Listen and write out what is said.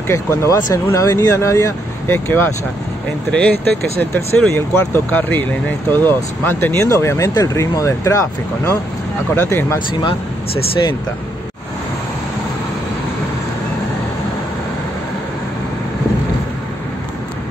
Que es cuando vas en una avenida, Nadia, es que vaya entre este, que es el tercero, y el cuarto carril, en estos dos, manteniendo obviamente el ritmo del tráfico, ¿no? Acordate que es máxima 60.